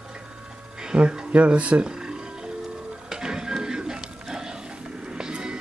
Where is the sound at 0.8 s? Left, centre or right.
Right.